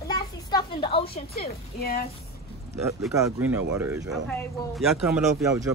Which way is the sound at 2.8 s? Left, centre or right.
Centre.